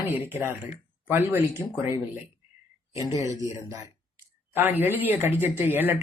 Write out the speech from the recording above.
இருக்கிறார்கள். பல்வலிக்கும் குறைவில்லை என்று எழுதியிருந்தாள். தான் எழுதிய கடிதத்தை 7